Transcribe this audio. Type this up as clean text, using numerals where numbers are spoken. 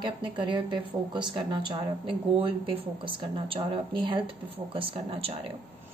अपने करियर पे फोकस करना चाह रहे हो, अपने गोल पे फोकस करना चाह रहे हो, अपनी हेल्थ पे फोकस करना चाह रहे हो।